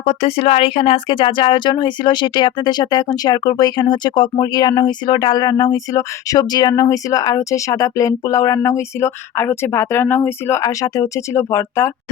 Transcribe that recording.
করতেছিল। আর এখানে আজকে যা যা আয়োজন হয়েছিল সেটাই আপনাদের সাথে এখন শেয়ার করব। এখানে হচ্ছে কক মুরগি রান্না হয়েছিল, ডাল রান্না হয়েছিল, সবজি রান্না হয়েছিল, আর হচ্ছে সাদা প্লেন পোলাও রান্না হয়েছিল, আর হচ্ছে ভাত রান্না হয়েছিল, আর সাথে হচ্ছে ছিল ভর্তা।